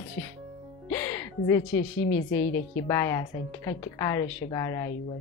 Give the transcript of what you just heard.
Zai ce shi me zai yi da ke, baya son ki, kar ki ƙara shiga rayuwar.